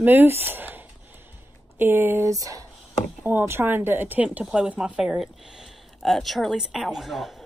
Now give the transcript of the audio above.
Moose is, well, trying to attempt to play with my ferret. Charlie's, ow.